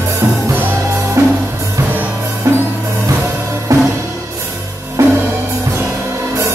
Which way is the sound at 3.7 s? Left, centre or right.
Right.